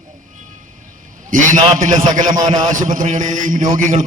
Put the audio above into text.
ഈ നാട്ടിലെ സകലമാന ആശുപത്രികളിലെയും രോഗികൾ.